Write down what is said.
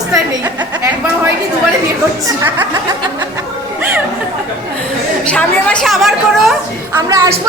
নেই, একবার হয়নি দুবারে বিয়ে করছি। সামনের মাসে আবার করো, আমরা আসবো।